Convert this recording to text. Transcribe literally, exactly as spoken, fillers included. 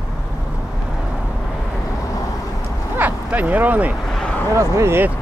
А, тонированный, не разглядеть.